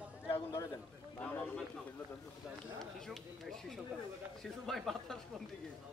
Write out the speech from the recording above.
আগুন ধরে দেন। শিশু ভাই, বাতাস কোন দিকে?